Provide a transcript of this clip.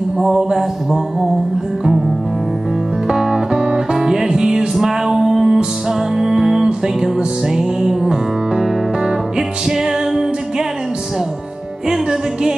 All that long ago. Yet he is my own son, thinking the same, itching to get himself into the game.